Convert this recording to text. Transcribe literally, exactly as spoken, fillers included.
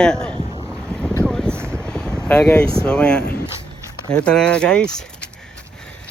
Hi guys, mamaya. Ito na guys.